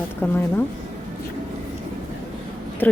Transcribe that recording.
Тканина.